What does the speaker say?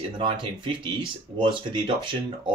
In the 1950s was for the adoption